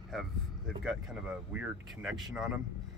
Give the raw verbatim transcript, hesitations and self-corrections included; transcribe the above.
have, they've got kind of a weird connection on them.